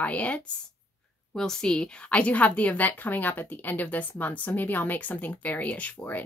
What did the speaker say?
it. We'll see. I do have the event coming up at the end of this month, so maybe I'll make something fairyish for it.